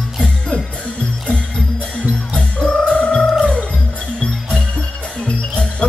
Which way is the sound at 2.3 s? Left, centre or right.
Left.